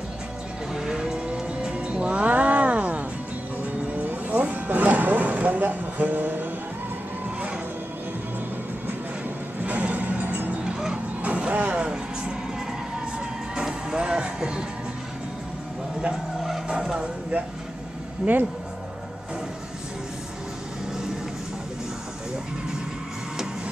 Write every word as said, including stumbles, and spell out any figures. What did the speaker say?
Wow. Oh, bangga, oh, bangga. Bang. Bang. Bangga. Bangga. Nel. Pagod na nakatayo.